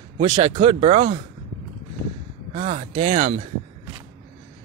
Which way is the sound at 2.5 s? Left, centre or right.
Right.